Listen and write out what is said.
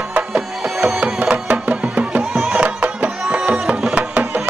(no speech)